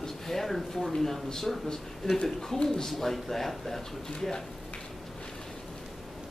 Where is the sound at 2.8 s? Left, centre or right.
Centre.